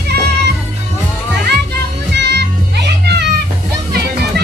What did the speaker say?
Maaga una! Ayan na! Yung